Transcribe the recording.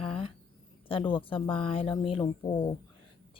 สะดวกสบายแล้วมีหลวงปู่